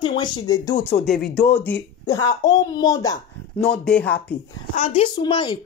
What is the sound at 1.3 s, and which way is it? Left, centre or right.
Speech, centre.